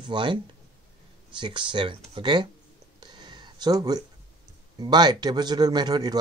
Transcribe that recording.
0.67. Okay, so by trapezoidal method it